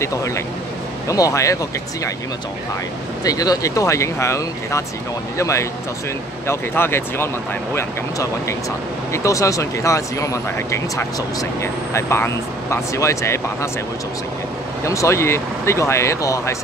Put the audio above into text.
跌到去零。咁我係一個極之危險嘅狀態，即係亦都係影響其他治安嘅，因為就算有其他嘅治安問題，冇人敢再揾警察，亦都相信其他嘅治安問題係警察造成嘅，係扮示威者、扮黑社會造成嘅。咁所以呢個係一個係。